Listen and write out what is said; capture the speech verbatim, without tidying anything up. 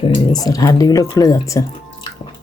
হাড্ডিগুলো খুলে যাচ্ছে।